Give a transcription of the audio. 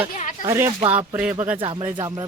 अरे बापरे, बघा जांभळे जांभळे.